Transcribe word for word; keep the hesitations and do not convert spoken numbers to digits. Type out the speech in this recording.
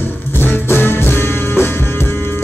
(no speech)